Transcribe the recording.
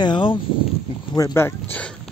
Now we're back.